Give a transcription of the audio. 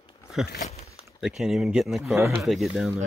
They can't even get in the car if they get down there.